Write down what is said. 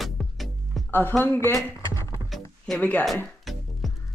I've hung it. Here we go.